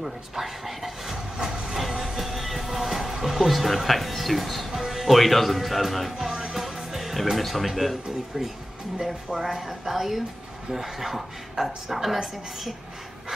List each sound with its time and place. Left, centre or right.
0.0 s a sound: centre
1.1 s train: centre
2.1 s music: centre
4.6 s music: centre
5.1 s speech: centre
6.1 s music: centre
7.3 s speech: centre
9.4 s speech: centre